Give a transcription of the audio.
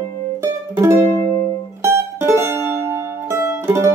(no speech)